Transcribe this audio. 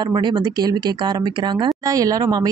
முன்னாடியும் வந்து கேள்வி கேட்க ஆரம்பிக்கிறாங்க. எல்லாரும்.